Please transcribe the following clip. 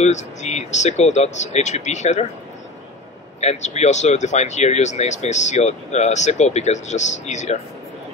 The sycl.hpp header, and we also define here use namespace SYCL because it's just easier.